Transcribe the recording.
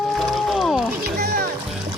ไปกินตลอด.